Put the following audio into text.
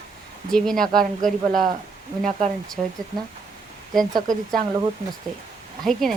जे विनाकारण गरिबाला विनाकारण छळतात ना, त्यांचं कधी चांगलं होत नसते, आहे की नाही?